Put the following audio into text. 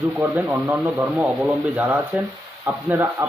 করবেন। অন্যান্য ধর্ম অবলম্বী যারা আছেন আপনারা।